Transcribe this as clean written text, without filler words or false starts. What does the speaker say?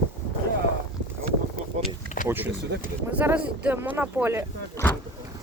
Очень. Ми зараз йдемо на поле.